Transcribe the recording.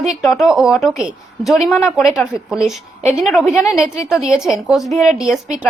টোটো ও অটোকে জরিমানা করে traffic police. এদিনের অভিযানে নেতৃত্ব দিয়েছেন কোচবিহারের ডিএসপি।